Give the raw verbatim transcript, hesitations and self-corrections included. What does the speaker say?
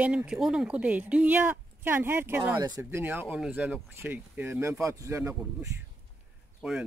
Benimki onunku değil. Dünya yani herkes aynı. Maalesef dünya onun üzerine şey e, menfaat üzerine kurulmuş. O yönden.